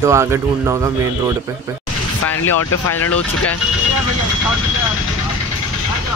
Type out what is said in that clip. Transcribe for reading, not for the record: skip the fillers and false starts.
तो आगे ढूंढना होगा मेन रोड पे। Finally auto final हो चुका है।